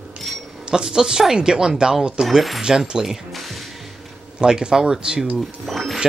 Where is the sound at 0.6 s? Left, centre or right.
Centre.